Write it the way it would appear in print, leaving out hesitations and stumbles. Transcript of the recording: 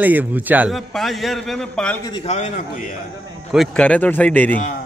ये भूचाल। 5000 रुपये में पाल के दिखावे ना कोई यार, कोई करे तो सही डेयरिंग।